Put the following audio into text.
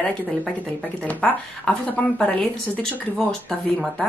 Κτλ, κτλ, κτλ. Αφού θα πάμε παραλία θα σας δείξω ακριβώς τα βήματα.